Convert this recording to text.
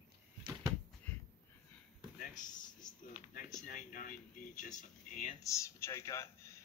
Next is the 1999 VHS of Ants, which I got.